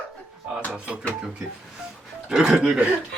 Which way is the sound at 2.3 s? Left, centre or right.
Centre.